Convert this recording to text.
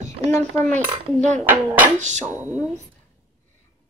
And then for my decorations,